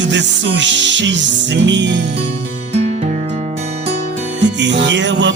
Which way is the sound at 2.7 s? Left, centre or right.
Right.